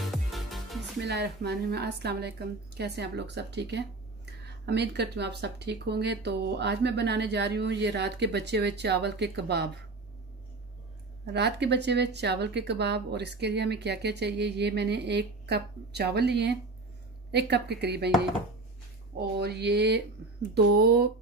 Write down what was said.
बिस्मिल्लाहिर्रहमानिर्रहीम। अस्सलाम वालेकुम। कैसे हैं आप लोग? सब ठीक हैं? उम्मीद करती हूँ आप सब ठीक होंगे। तो आज मैं बनाने जा रही हूँ ये रात के बचे हुए चावल के कबाब। रात के बचे हुए चावल के कबाब। और इसके लिए हमें क्या क्या चाहिए, ये मैंने 1 कप चावल लिए हैं, 1 कप के करीब है ये। और ये 2